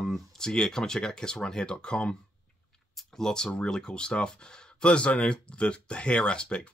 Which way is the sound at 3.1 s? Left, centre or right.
Centre.